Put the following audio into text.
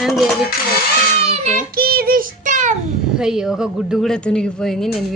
చేపించి వచ్చాను అంతే. అయ్యో, ఒక గుడ్డు కూడా తునిగిపోయింది. నేను.